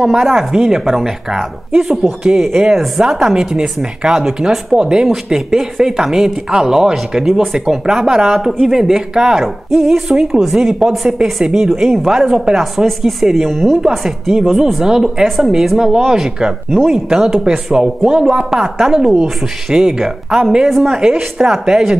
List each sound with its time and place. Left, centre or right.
0.0 s speech: centre
4.7 s speech: centre
5.0 s speech: centre
13.7 s speech: centre
15.2 s speech: centre
16.7 s speech: centre
17.1 s speech: centre